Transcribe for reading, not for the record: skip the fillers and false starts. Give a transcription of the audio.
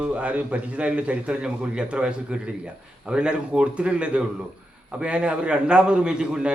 ആരും പറ്റിച്ചതായിട്ടുള്ള ചരിത്രം നമുക്ക് എത്ര വയസ്സിൽ കേട്ടിട്ടില്ല. അവരെല്ലാവരും കൊടുത്തിട്ടുള്ളതേ ഉള്ളൂ. അപ്പോൾ ഞാൻ അവർ രണ്ടാമതൊരു മീറ്റിംഗ്.